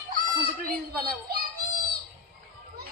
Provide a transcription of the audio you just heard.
এখন দুটো রিলস বানাবো।